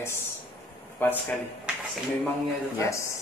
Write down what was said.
Yes, tepat sekali. Sememangnya itu kan. Yes.